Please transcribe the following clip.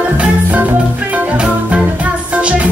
The best of up in your heart and it has to change.